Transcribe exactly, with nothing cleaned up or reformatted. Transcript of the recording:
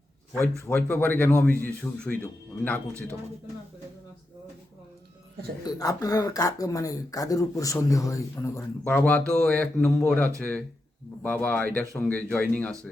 White white পেপারে কেন আমি যে সই- সই দেবো? আমি না করছি তখন। আচ্ছা, আপনারা কা- মানে কাদের উপর সন্দেহ হয় মনে করেন? বাবা তো এক নম্বর আছে, বাবা এটার সঙ্গে জয়নিং আছে।